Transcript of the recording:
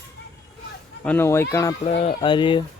અને વૈકણ આપણે અરે.